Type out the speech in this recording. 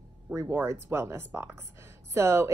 Rewards Wellness Box. So